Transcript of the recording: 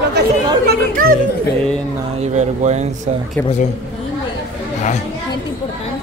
Qué pena y vergüenza. ¿Qué pasó? Ah. Gente importante.